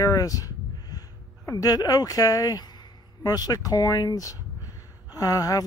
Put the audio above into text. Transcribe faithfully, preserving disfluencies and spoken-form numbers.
Is did okay, mostly coins. Uh, have.